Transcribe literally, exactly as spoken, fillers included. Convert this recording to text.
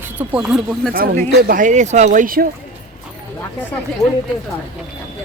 फोनवर बोलणं चालू आहे. हा म्हणतोय बाहेर ये स्वा- वैशू. फोन येतोय सारखा.